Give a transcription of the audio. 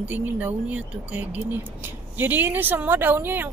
Guntingin daunnya tuh kayak gini. Jadi ini semua daunnya yang